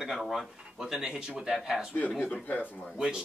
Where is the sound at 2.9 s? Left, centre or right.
Centre.